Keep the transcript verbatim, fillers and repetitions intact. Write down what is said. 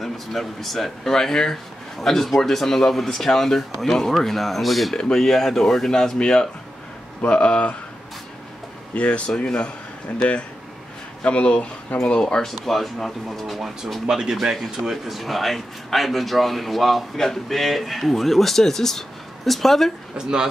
Limits will never be set. Right here, oh, I just bought this. I'm in love with this calendar. Oh, you organized. Look at that. But yeah, I had to organize me up. But uh, yeah, so you know, and then got my little, got my little art supplies. You know, I do my little one too. I'm about to get back into it because you know I ain't, I ain't been drawing in a while. We got the bed. Ooh, what's this? This, this pleather? That's no.